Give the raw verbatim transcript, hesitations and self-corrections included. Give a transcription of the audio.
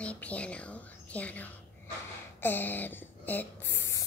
Piano, piano. Um, it's.